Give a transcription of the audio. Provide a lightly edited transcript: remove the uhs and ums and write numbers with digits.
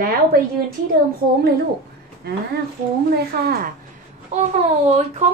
แล้วไปยืนที่เดิมโค้งเลยลูก โค้งเลยค่ะ โอ้โหโค้ง